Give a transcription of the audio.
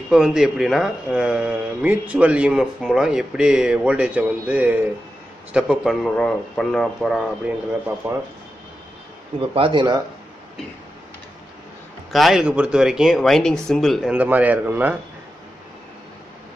இப்போ வந்து எப்படின்னா மியூச்சுவல் இஎம்எஃப் மூலம் எப்படி வோல்டேஜை வந்து ஸ்டெப்பப் பண்ண போகிறோம் அப்படின்றத பார்ப்போம். இப்போ பார்த்தீங்கன்னா காயிலுக்கு பொறுத்த வரைக்கும் வைண்டிங் சிம்பிள் எந்த மாதிரியா இருக்கும்னா,